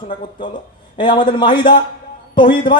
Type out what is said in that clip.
করতে হলো। এই আমাদের মাহিদা, তৌহিদ ভাই।